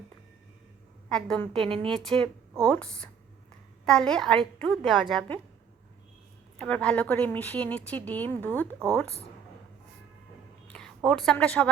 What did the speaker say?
একদম টেনে নিয়েছে ওটস, তাহলে আরেকটু দেওয়া যাবে। আবার ভালো করে মিশিয়ে নিচ্ছি ডিম, দুধ, ওটস। ওটস আমরা সবাই।